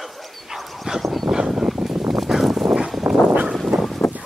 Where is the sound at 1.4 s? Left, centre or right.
Centre.